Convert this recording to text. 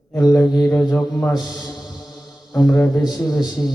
এর লাগি রজব মাস আমরা বেশি বেশি।